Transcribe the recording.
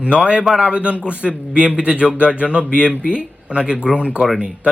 9 বার আবেদন করছে বিএনপিতে যোগ দেওয়ার জন্য, বিএনপি ওনাকে গ্রহণ করেনি।